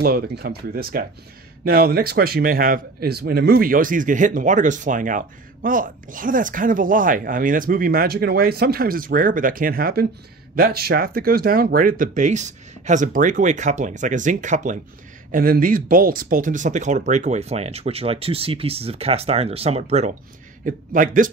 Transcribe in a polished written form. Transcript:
Flow that can come through this guy. Now, the next question you may have is, in a movie, you always see these get hit and the water goes flying out. Well, a lot of that's kind of a lie. I mean, that's movie magic in a way. Sometimes it's rare, but that can't happen. That shaft that goes down right at the base has a breakaway coupling. It's like a zinc coupling. And then these bolts bolt into something called a breakaway flange, which are like two C pieces of cast iron. They're somewhat brittle. Like this.